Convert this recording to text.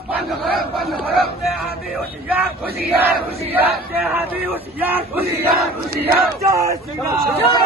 বন্ধ করো, বন্ধ করো। জেহাদি হুঁশিয়ার, হুঁশিয়ার, হুঁশিয়ার। জেহাদি হুঁশিয়ার, হুঁশিয়ার, হুঁশিয়ার। জয় শ্রীরাম।